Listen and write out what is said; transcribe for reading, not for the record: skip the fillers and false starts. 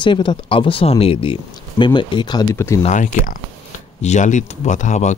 කෙසේ වෙතත් අවසානයේදී මෙම ඒකාධිපති නායකයා යළිත් වතාවක්.